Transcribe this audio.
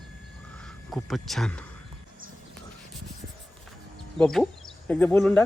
खूपच छान. बब्बू, एकदा बोलून टाक.